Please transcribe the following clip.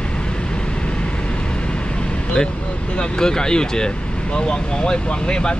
欸，哥甲有一个。往外往内搬。